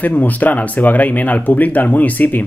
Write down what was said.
Fet mostrant el seu agraïment al públic del municipi.